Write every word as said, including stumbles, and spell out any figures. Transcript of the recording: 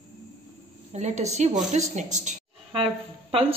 Let us see what is next. I have pulsed.